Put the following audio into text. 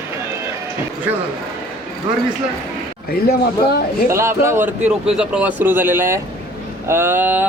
हुशार झाला दर 20ला अहिल्या माता हे. चला, आपला वरती रोपवेचा प्रवास सुरू झालेला आहे.